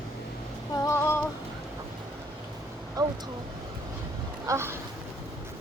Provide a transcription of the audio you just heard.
아, 아우 더워. 아.